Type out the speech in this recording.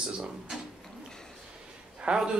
How do